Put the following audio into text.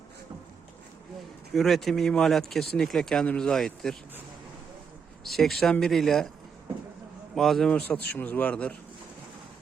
Üretim, imalat kesinlikle kendimize aittir. 81 ile malzeme satışımız vardır.